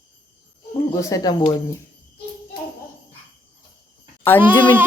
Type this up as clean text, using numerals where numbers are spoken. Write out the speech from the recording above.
Glucose കയറ്റാൻ പോവാ. 5 minute.